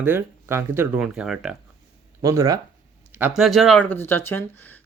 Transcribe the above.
আমাদের কাঙ্ক্ষিত ড্রোন ক্যামেরাটা। বন্ধুরা, আপনারা যারা অর্ডার করতে চাচ্ছেন।